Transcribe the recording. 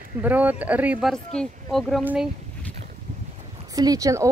Брод рыбарский огромный. Сличен.